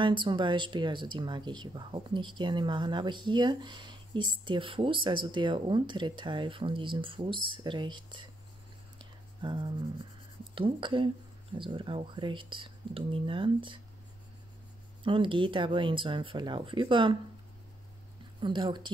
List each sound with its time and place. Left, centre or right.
0.0 s speech: right
8.9 s a sound: centre
10.5 s speech: right
15.0 s speech: right
18.4 s speech: right